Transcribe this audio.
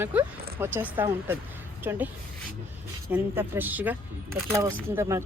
మనకు వచ్చేస్తూ ఉంటుంది. చూడండి ఎంత ఫ్రెష్గా ఎట్లా వస్తుందో మనకు.